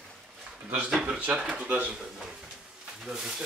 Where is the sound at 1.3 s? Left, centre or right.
Centre.